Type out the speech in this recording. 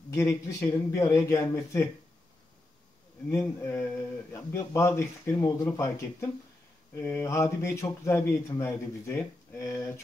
Gerekli şeylerin bir araya gelmesinin bazı eksiklerim olduğunu fark ettim. Hadi Bey çok güzel bir eğitim verdi bize.